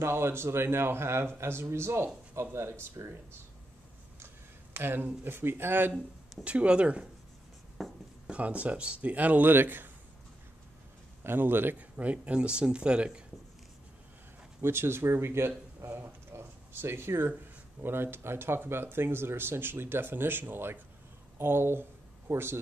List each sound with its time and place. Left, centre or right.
0.0 s a man's voice: right
4.7 s speech: right
6.4 s speech: centre
7.8 s writing: centre
8.3 s speech: right
11.2 s speech: right; by 13.2 s centre
14.6 s a man's voice: right
16.0 s a sound: right
17.8 s a man's voice: right